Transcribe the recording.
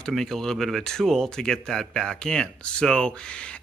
To make a little bit of a tool to get that back in. So